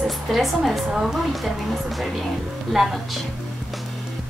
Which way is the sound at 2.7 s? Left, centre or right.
Centre.